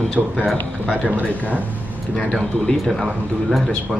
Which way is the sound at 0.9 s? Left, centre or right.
Right.